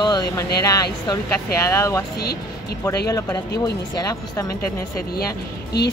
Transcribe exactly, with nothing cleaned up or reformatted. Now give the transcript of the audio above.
De manera histórica se ha dado así y por ello el operativo iniciará justamente en ese día y